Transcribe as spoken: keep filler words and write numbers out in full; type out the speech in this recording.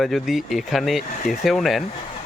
যদি এখানে এসেও নেন।